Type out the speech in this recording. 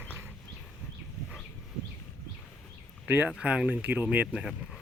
ระยะทาง 1 กิโลเมตรนะครับ